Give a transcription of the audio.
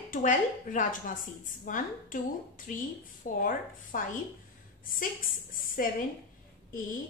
12 rajma seeds. 1, 2, 3, 4, 5, 6, 7, 8,